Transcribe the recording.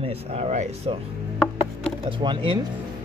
All right, so that's one in.